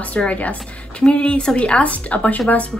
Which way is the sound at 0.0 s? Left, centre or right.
Left.